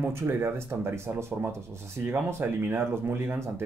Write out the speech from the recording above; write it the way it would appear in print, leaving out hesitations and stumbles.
Mucho la idea de estandarizar los formatos. O sea, si llegamos a eliminar los mulligans.